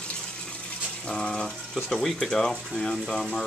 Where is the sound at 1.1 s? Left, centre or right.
Centre.